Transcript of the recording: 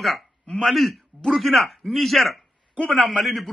Kan Mali, Burkina, Niger, k'u bɛna Mali ni.